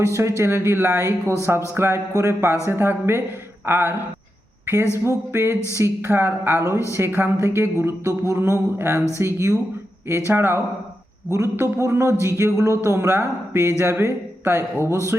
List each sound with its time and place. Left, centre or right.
0.0 s a woman's voice: right